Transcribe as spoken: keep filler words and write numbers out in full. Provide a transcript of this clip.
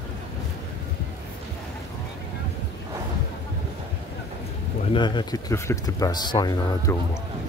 وهنايا كي تلف لك تبع ال sign هادوما.